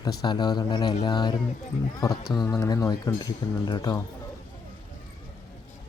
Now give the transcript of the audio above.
സ്ഥലമായതുകൊണ്ട് തന്നെ എല്ലാവരും പുറത്തു നിന്നിങ്ങനെ നോക്കിക്കൊണ്ടിരിക്കുന്നുണ്ട് കേട്ടോ.